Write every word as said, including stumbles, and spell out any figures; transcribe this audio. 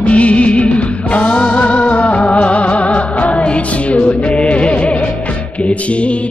伊啊，爱就会过。